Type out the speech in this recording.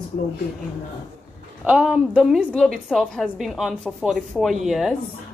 Globe been in? The Miss Globe itself has been on for 44 years.